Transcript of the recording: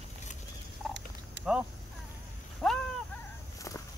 Go.